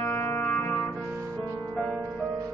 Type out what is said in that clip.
(no speech)